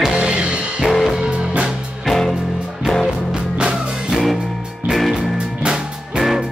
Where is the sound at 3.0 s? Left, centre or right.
Right.